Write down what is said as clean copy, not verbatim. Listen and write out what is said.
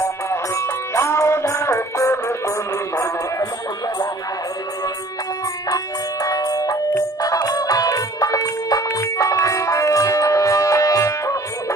गाँव गाँव कोने कोने घर घर अलख जगाना है।